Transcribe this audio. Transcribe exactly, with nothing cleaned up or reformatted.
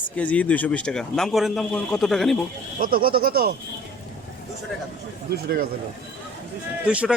KG দুইশো বিশ টাকা। দাম করেন, দাম করেন, কত টাকা নিব? কত কত কত? দুশো টাকা। দুশো টাকা। দুইশো টাকা।